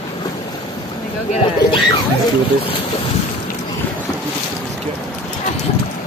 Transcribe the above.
Let me go get a.